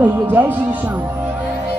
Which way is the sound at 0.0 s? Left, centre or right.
Right.